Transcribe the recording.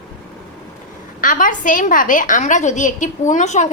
আবার সেমভাবে আমরা যদি একটি পূর্ণ সংখ্যা